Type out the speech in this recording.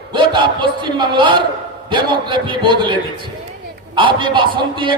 গোটা পশ্চিম বাংলার ডেমোগ্রাফি বদলে দিচ্ছে। আপনি বাসন্তী।